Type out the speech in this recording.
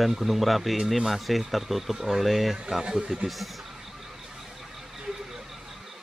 Dan Gunung Merapi ini masih tertutup oleh kabut tipis.